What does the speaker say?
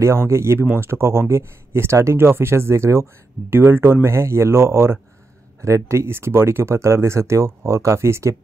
बढ़िया होंगे, ये भी मॉन्स्टर कॉक होंगे। ये स्टार्टिंग जो आप फिशेस देख रहे हो ड्यूअल टोन में है, येलो और रेड, इसकी बॉडी के ऊपर कलर देख सकते हो और काफ़ी इसके।